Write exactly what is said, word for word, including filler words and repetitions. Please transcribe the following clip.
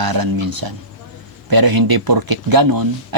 Minsan. Pero hindi porkit ganon,